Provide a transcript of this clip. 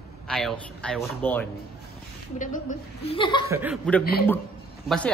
I was born. Budak bek-bek. Budak bek-bek. Bahasa.